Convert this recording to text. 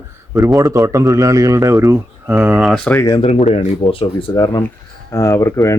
ഒരുപാട് തോട്ടം തൊഴിലാളികളുടെ ഒരു ആശ്രയ കേന്ദ്രം കൂടെയാണ് ഈ പോസ്റ്റ് ഓഫീസ്. കാരണം അവർക്ക് വേണ്ട.